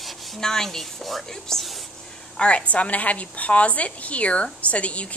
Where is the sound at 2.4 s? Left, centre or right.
Left.